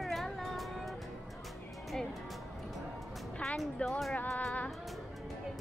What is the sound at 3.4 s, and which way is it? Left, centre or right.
Speech, centre.